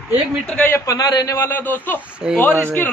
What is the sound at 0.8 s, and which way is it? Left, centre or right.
Speech, left.